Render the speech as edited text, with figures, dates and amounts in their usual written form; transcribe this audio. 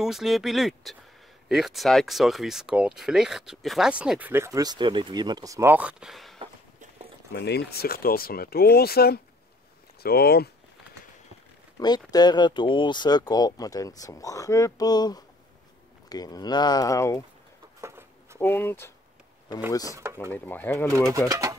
Aus, liebe Leute. Ich zeige es euch, wie es geht. Vielleicht, ich weiß nicht, vielleicht wisst ihr ja nicht, wie man das macht. Man nimmt sich da so eine Dose. So. Mit dieser Dose geht man dann zum Kübel. Genau. Und man muss noch nicht mal her schauen.